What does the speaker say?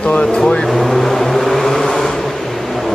То е твой.